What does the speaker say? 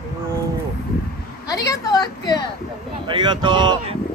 ありがとう、あっくん。ありがとう。